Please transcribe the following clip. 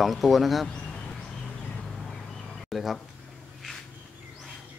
2 ตัวนะครับ เลยครับ